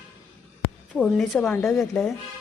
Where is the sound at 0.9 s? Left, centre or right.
Centre.